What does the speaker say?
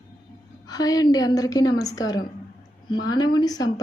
Hi అండి, అందరికీ నమస్కారం. మానవుని సంపద.